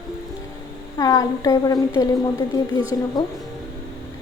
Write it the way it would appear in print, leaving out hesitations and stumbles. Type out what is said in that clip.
আর আলুটা এবার আমি তেলের মধ্যে দিয়ে ভেজে নেব।